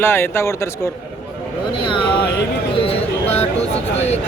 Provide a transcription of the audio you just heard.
ఎంత కొడతారు స్కోర్? ధోని ఒక 260.